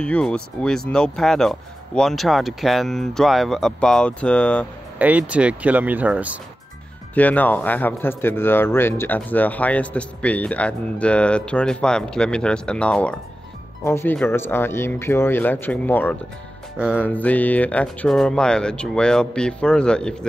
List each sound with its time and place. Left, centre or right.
0.0 s speech: centre
4.9 s speech: centre
7.2 s speech: centre
16.7 s music: centre
17.0 s speech: centre